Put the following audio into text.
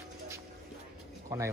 Con này.